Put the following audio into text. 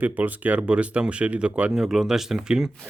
Polski Arborysta musieli dokładnie oglądać ten film.